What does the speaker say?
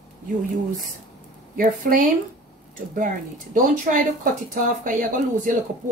You use your flame to burn it. Don't try to cut it off because you're going to lose your little.